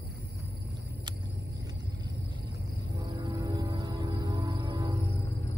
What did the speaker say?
(no speech)